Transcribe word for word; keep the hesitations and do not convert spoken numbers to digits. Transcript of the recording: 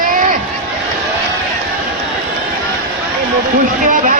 Kushtia.